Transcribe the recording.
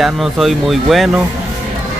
Ya no soy muy bueno.